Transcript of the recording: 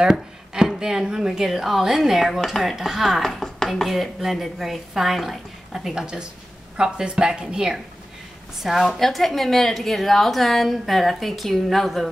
And then when we get it all in there, we'll turn it to high and get it blended very finely. I think I'll just prop this back in here. So it'll take me a minute to get it all done, but I think you know the